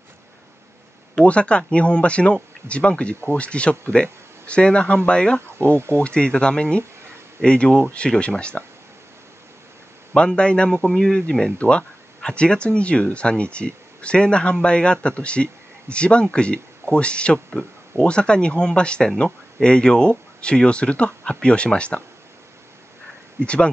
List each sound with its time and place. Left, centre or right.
1.1 s speech: centre
10.1 s speech: centre
23.4 s speech: centre